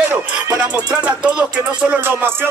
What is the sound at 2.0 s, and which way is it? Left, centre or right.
Speech, right.